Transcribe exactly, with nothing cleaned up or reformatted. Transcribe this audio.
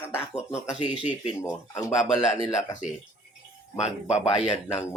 Nakakatakot, no? Kasi isipin mo, ang babala nila kasi magbabayad ng